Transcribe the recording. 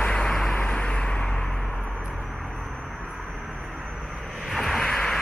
(no speech)